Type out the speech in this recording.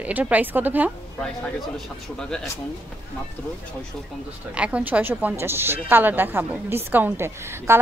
এটার প্রাইস কত ভাইয়া? প্রাইস আগে ছিল 700 টাকা, এখন মাত্র 650 টাকা। এখন 650। কালার দেখাবো ডিসকাউন্টে।